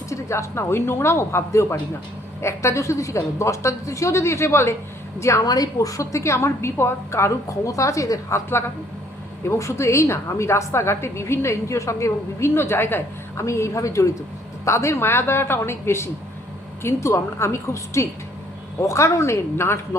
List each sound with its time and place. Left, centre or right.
0.1 s a woman's voice: left
5.2 s a woman's voice: left
9.5 s a woman's voice: left
13.4 s a woman's voice: left